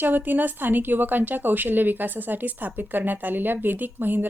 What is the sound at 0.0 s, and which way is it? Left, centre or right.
Speech, right.